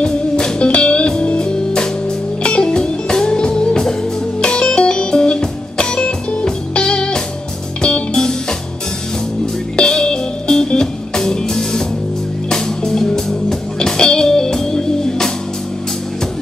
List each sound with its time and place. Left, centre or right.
0.0 s music: left
9.8 s music: left